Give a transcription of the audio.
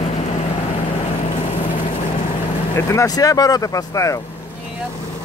Это на все обороты поставил? Нет.